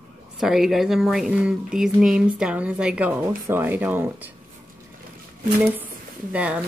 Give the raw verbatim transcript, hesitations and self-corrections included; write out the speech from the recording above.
Sorry, you guys, I'm writing these names down as I go so I don't miss them.